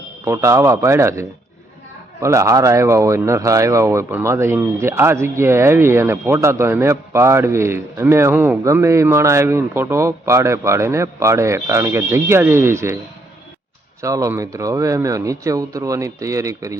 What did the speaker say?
ફોટા આવા પાડ્યા છે. ભલે હારા આવ્યા હોય, નરહા આવ્યા હોય, પણ માતાજીની જે આ જગ્યાએ આવી અને ફોટા તો અમે પાડવી. અમે હું ગમે એ માણા આવીને ફોટો પાડે પાડે ને પાડે, કારણ કે જગ્યા જ એવી છે. ચાલો મિત્રો, હવે અમે નીચે ઉતરવાની તૈયારી કરીએ.